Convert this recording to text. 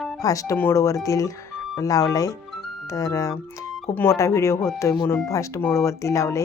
Fast मोडवरती लावलं आहे. तर खूप मोठा व्हिडिओ होतोय म्हणून फास्ट मोडवरती लावले.